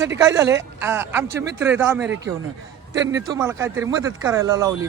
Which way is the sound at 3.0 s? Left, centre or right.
Right.